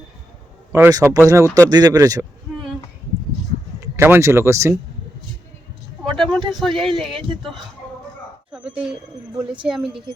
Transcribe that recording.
মোটামুটি সব প্রশ্নের উত্তর দিতে পেরেছো? হুম। কেমন ছিল কোশ্চিন? মোটামুটি সোজাই লেগেছে তো। সবেতেই বলেছে, আমি লিখে।